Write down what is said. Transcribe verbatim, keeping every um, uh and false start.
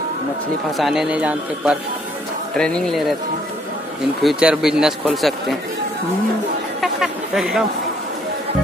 मछली फंसाने नहीं जानते पर ट्रेनिंग ले रहे थे, in future business खोल सकते हैं। एकदम।